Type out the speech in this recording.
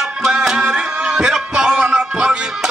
पैर, फिर पवन पवित्र।